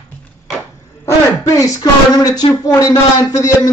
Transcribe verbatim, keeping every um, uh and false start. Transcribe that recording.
All right, base card number to two forty-nine for the Edmonton.